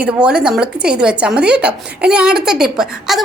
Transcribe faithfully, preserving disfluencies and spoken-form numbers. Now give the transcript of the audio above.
ഇതുപോലെ നമ്മൾക്ക് ചെയ്ത് വെച്ചാൽ മതി കേട്ടോ. ഇനി അടുത്ത ടിപ്പ് അത്.